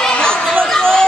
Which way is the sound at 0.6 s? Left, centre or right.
Centre.